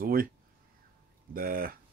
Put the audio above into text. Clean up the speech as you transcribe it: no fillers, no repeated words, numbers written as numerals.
Új, de.